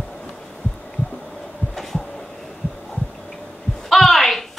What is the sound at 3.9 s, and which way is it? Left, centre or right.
Speech, centre.